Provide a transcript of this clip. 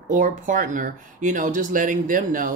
Or partner, you know, just letting them know.